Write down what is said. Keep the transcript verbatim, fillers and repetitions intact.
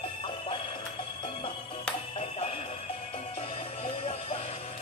Empat, lima, enam, tujuh, delapan.